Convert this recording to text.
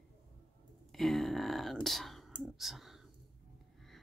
And oops.